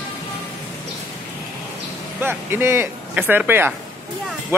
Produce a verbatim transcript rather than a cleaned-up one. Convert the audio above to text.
Mbak, ini S T R P ya? Iya.